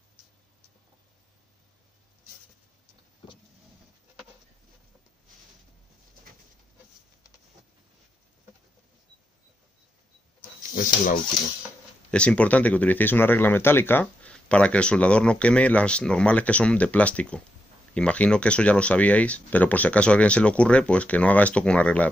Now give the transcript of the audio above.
Esa es la última. Es importante que utilicéis una regla metálica para que el soldador no queme las normales que son de plástico. Imagino que eso ya lo sabíais, pero por si acaso a alguien se le ocurre, pues que no haga esto con una regla de